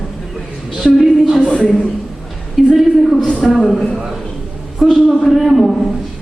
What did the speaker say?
Що в різні часи і за різних обставин кожен окремо.